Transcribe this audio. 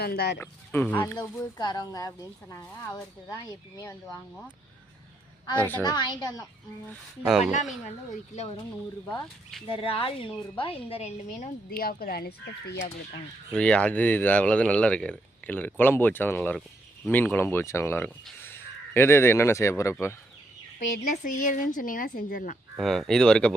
வந்தார் அந்த ஊருக்காரவங்க அப்படின்னு சொன்னாங்க. அவர்கிட்ட தான் எப்பயுமே வந்து வாங்குவோம். அவர்கிட்ட தான் வாங்கிட்டு வந்தோம். இந்த பண்ணா மீன் வந்து 1 கிலோ வரும் 100 ரூபா. இந்த இறால் 100 ரூபா. இந்த ரெண்டு மீனும் தியாவுக்கு தனுஷுக்கு ஃப்ரீயாக கொடுத்தாங்க. ஃப்ரீ. அது இது அவ்வளோது நல்லா இருக்காது. கிளறு குழம்பு வச்சா தான் நல்லாயிருக்கும். மீன் குழம்பு வச்சா நல்லாயிருக்கும். எது எது என்னென்ன செய்ய போகிற இப்போ? இப்போ என்ன செய்யறதுன்னு சொன்னீங்கன்னா செஞ்சிடலாம். இது வறுக்க.